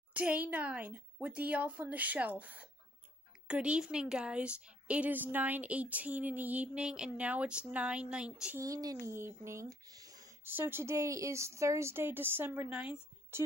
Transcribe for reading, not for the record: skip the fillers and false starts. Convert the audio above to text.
Day 9 with the Elf on the Shelf. Good evening, guys. It is 9:18 in the evening, and now it's 9:19 in the evening. So today is Thursday, December 9th,